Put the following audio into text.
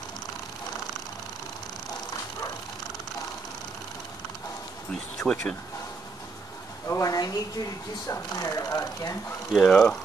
He's twitching. Oh, and I need you to do something there, Ken. Yeah.